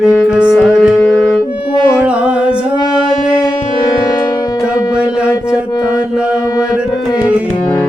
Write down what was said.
सारे गोळा झाले तबल्याच्या तालावरती.